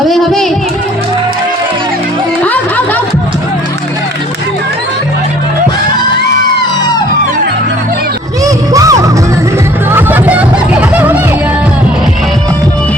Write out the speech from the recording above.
হবে, হবে। Out, out, out. Three, four. আস্তে, আস্তে, আস্তে, আস্তে, হবে, হবে।